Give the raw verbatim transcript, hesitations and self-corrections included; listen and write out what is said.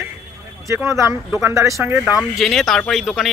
যে কোনো দাম দোকানদারের সঙ্গে দাম জেনে তারপর এই দোকানে।